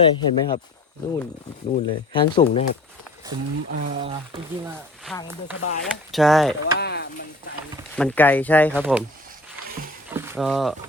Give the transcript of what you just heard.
เห็นไหมครับ นู่นนู่นเลยห้างสูงนะครับ ผมจริงๆอะทางมันเดินสบายนะ ใช่ แต่ว่ามันไกล มันไกลใช่ครับผม ก็